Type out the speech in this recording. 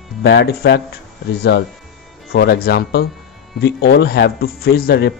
bad effect result. For example, we all have to face the